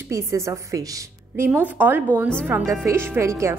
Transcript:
Pieces of fish. Remove all bones from the fish very carefully.